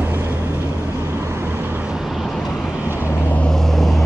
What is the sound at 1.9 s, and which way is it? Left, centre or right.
Vehicle, centre.